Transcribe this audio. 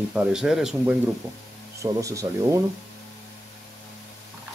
Mi parecer es un buen grupo, solo se salió uno.